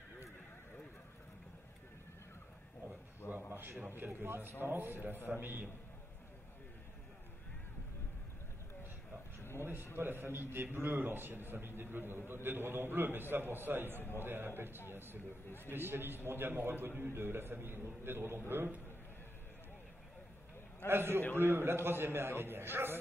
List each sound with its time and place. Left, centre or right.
3.4 s a man's voice: right
9.6 s a man's voice: right
20.9 s a man's voice: right